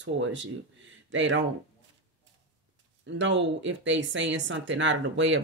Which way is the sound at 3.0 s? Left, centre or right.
Right.